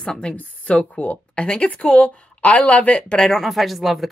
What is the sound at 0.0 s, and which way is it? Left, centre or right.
A woman's voice, centre.